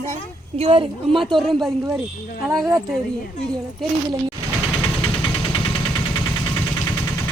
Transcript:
இங்கே பாரு, அம்மா தொடுறேன் பாரு, இங்கே பாரு, அழகாக தெரியும் வீடியோவில் தெரியுது இல்லைங்க.